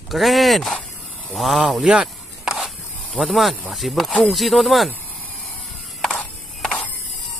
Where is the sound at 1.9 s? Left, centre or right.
Centre.